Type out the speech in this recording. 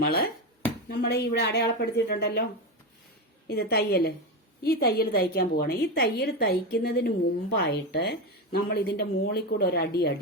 നമ്മൾ ഇവിടെ അടയാളപ്പെടുത്തിയിട്ടുണ്ടല്ലോ ഇത് തയ്യൽ. ഈ തയ്യൽ തയ്ക്കാൻ പോവാണ്. ഈ തയ്യൽ തയ്ക്കുന്നതിന് മുമ്പായിട്ട് നമ്മൾ ഇതിന്റെ മുകളിൽ കൂടെ ഒരടി.